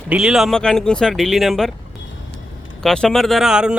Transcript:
ఢిల్లీలో అమ్మకానికి ఉంది sir. Delhi number. Customer ధర 6.5.